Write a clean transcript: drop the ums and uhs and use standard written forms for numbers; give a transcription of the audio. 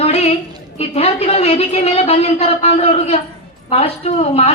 ನೋಡಿ, ವಿದ್ಯಾರ್ಥಿಗಳು ವೇದಿಕೆ ಮೇಲೆ ಬಂದ್ ನಿಂತಾರಪ್ಪ ಅಂದ್ರೆ ಅವ್ರಿಗೆ ಬಹಳಷ್ಟು.